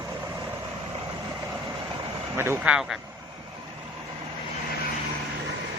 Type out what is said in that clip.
มาดูข้าวกัน